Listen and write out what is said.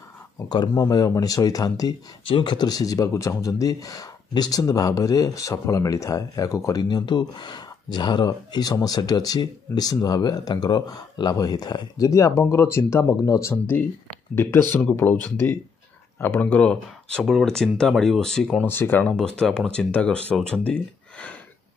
କର୍ମମୟ ମଣିଷ ହୋଇଥାନ୍ତି। ଯେଉଁ କ୍ଷେତ୍ରରେ ସେ ଯିବାକୁ ଚାହୁଁଛନ୍ତି, ନିଶ୍ଚିନ୍ତ ଭାବରେ ସଫଳ ମିଳିଥାଏ। ଏହାକୁ କରିନିଅନ୍ତୁ। ଯାହାର ଏହି ସମସ୍ୟାଟି ଅଛି, ନିଶ୍ଚିନ୍ତ ଭାବେ ତାଙ୍କର ଲାଭ ହେଇଥାଏ। ଯଦି ଆପଣଙ୍କର ଚିନ୍ତାମଗ୍ନ ଅଛନ୍ତି, ଡିପ୍ରେସନକୁ ପଳାଉଛନ୍ତି, ଆପଣଙ୍କର ସବୁବେଳେ ଗୋଟେ ଚିନ୍ତା ମାଡ଼ି ବସି, କୌଣସି କାରଣବଶତଃ ଆପଣ ଚିନ୍ତାଗ୍ରସ୍ତ ହେଉଛନ୍ତି।